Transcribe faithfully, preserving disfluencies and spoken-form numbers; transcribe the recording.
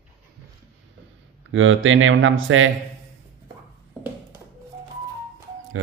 giê tê Neo năm C.